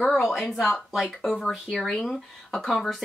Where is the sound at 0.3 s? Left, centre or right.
Centre.